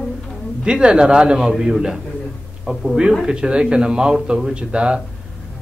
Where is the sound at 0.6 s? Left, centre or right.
Centre.